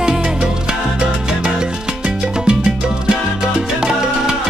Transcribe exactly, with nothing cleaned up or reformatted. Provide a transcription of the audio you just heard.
Una noche más, una noche más.